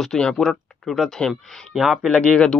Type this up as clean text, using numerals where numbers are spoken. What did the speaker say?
दोस्तों यहाँ पूरा टूटत है, यहाँ पे लगेगा।